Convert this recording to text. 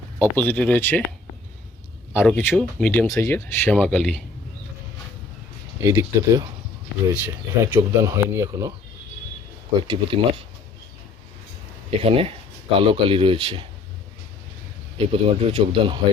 অপোজিটে রয়েছে আরও কিছু মিডিয়াম সাইজের শ্যামাকালী, এই দিকটাতেও রয়েছে। এখানে চোখদান হয়নি এখনও কয়েকটি প্রতিমার। এখানে কালো কালী রয়েছে, এই প্রতিমাটির চোখদান হয়।